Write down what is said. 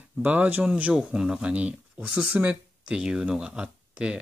バージョン情報の中におすすめっていうのがあって、